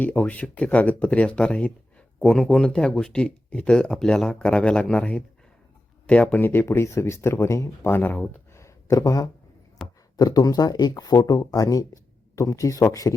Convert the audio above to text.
आवश्यक कागदपत्रे असणार आहेत, कोणकोणत्या गोष्टी इथं आपल्याला कराव्या लागणार आहेत, ते आपण इथे पुढे सविस्तरपणे पाहणार आहोत. तर पहा, तर तुमचा एक फोटो आणि तुमची स्वाक्षरी.